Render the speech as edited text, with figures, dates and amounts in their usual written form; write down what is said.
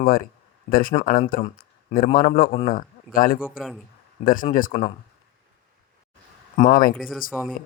వారి దర్శనం అనంతరం నిర్మాణంలో ఉన్న గాలిగోపురాన్ని దర్శనం చేసుకున్నాం. మా వెంకటేశ్వర స్వామి.